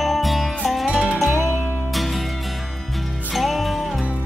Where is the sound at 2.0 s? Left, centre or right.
Centre.